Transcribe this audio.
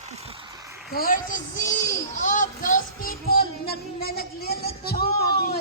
Courtesy of those people na naglilechon.